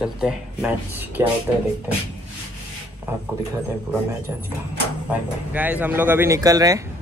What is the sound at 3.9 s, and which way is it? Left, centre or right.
Speech, centre.